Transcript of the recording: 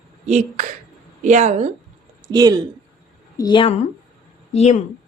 இக், எல், இல், எம், இம்.